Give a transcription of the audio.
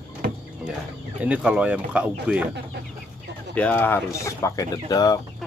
Ya, ini kalau ayam KUB ya, dia harus pakai dedak.